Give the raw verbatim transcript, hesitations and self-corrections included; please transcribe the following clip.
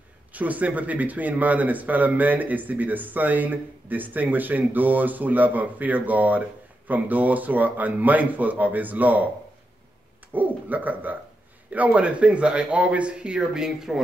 True sympathy between man and his fellow men is to be the sign distinguishing those who love and fear God from those who are unmindful of his law. Oh, look at that. You know, one of the things that I always hear being thrown